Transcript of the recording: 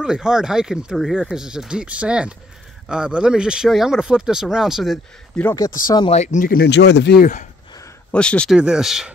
Really hard hiking through here because it's a deep sand. But let me just show you. I'm going to flip this around so that you don't get the sunlight and you can enjoy the view. Let's just do this.